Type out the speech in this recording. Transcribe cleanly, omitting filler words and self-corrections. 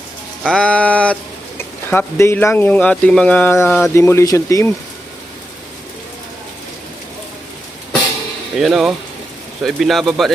At half day lang yung ating mga demolition team. Ayan o. So ibinababa.